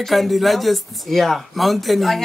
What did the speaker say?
Second largest mountain in